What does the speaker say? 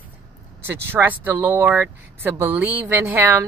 To trust the Lord, to believe in him.